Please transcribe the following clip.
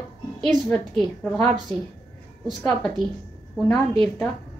इस व्रत के प्रभाव से उसका पति पुनः देवता।